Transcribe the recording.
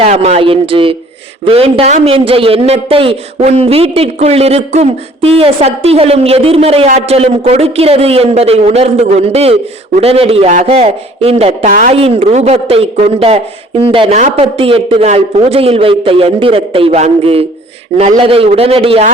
வேண்டாமா என்று. வேண்டாம் என்ற எண்ணத்தை உன் வீட்டிற்குள் இருக்கும் தீய சக்திகளும் எதிர்மறை ஆற்றலும் கொடுக்கிறது என்பதை உணர்ந்து கொண்டு உடனடியாக இந்த தாயின் ரூபத்தை கொண்ட இந்த 48 நாள் பூஜையில் வைத்த யந்திரத்தை வாங்கு. நல்லதை உடனடியாக.